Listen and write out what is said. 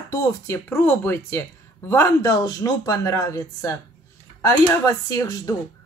Готовьте, пробуйте, вам должно понравиться. А я вас всех жду.